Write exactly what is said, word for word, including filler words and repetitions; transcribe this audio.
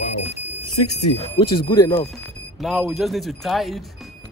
Wow, sixty, which is good enough. Now we just need to tie it.